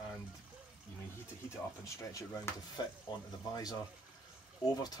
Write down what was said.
And you know, you heat it up and stretch it round to fit onto the visor. Over time.